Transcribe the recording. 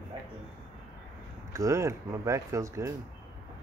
Good. My back feels good.